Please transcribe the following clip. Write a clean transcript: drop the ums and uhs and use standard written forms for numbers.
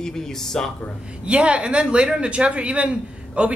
Even use Sakura. Yeah, and then later in the chapter, even Obito.